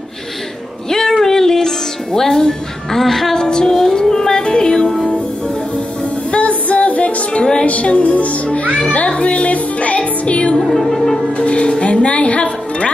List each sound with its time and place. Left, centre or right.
0.8 s music: centre
2.1 s a woman's voice: centre
3.4 s music: centre
6.3 s music: left
8.7 s speech: left
9.9 s music: left
10.6 s a woman's voice: centre
11.3 s speech: left